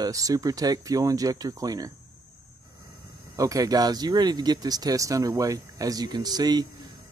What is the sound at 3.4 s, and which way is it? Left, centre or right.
Speech, centre.